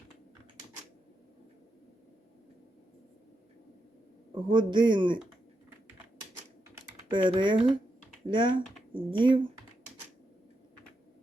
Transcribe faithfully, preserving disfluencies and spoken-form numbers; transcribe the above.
Годин переглядів.